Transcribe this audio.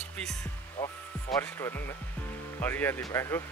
Piece of forest भनौँ न, हरियाली भएको।